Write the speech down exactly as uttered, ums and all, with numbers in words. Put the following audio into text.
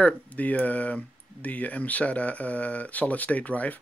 The, uh, the mSATA uh, solid state drive.